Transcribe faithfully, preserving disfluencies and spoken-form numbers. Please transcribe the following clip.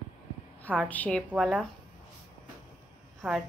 Heart shape वाला, heart.